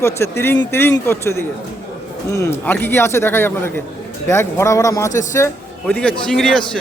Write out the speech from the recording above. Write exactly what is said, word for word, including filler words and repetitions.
করছে, তিরিং তিরিং করছে ওইদিকে। হুম, আর কি কি আছে দেখাই আপনাদেরকে। ব্যাগ ভরা ভরা মাছ এসছে, ওইদিকে চিংড়ি এসছে।